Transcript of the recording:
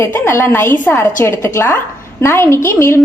சேர்த்து நல்லா நைஸாக அரைச்சி எடுத்துக்கலாம். நான் இன்னைக்கு மீல்